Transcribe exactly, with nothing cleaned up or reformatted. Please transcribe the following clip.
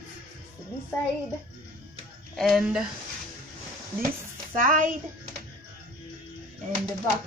This side and this side and the back.